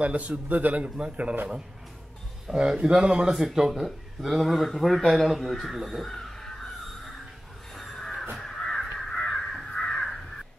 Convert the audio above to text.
നല്ല ശുദ്ധജലം കിട്ടുന്ന കിണറാണ്. ഇതാണ് നമ്മുടെ സിറ്റ് ഔട്ട്. ഇതിൽ നമ്മൾ വെട്രിഫൈഡ് ടൈലാണ് ഉപയോഗിച്ചിട്ടുള്ളത്.